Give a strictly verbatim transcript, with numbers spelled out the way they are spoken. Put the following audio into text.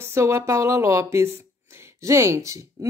Sou a Paula Lopes. Gente,